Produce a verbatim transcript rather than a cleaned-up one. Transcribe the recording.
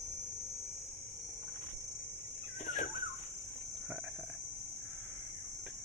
(no speech)